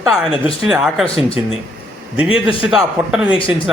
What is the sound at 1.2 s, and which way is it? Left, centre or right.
Speech, left.